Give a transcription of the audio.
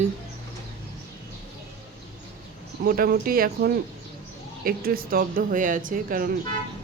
মোটামুটি এখন একটু স্তব্ধ হয়ে আছে, কারণ।